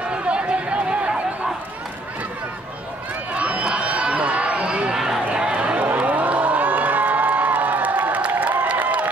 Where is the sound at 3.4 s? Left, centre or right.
Right.